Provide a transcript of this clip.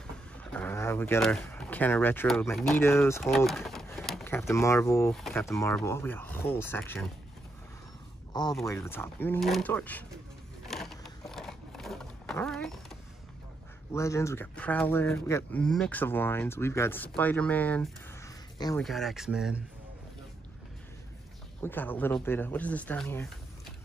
We got our Kenner Retro Magnetos, Hulk, Captain Marvel, Captain Marvel. Oh, we got a whole section all the way to the top. Even a Human Torch. All right. Legends, we got Prowler, we got mix of lines. We've got Spider-Man, and we got X-Men. We got a little bit of, what is this down here?